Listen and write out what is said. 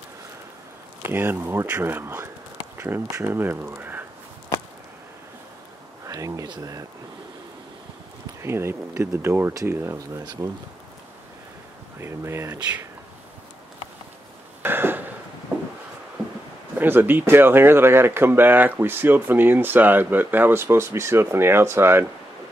Again, more trim. Trim, trim everywhere. I didn't get to that. Hey, they did the door too. That was a nice one. Made a match. There's a detail here that I got to come back. We sealed from the inside, but that was supposed to be sealed from the outside.